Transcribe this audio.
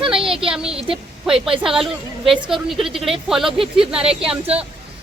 नाही आहे की आम्ही इथे पैसा घालून वेस्ट करून इकडे तिकडे फॉलोअप घेत फिरणार आहे की आमचं.